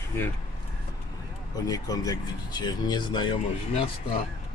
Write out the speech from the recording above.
Poniekąd, jak widzicie, nieznajomość miasta.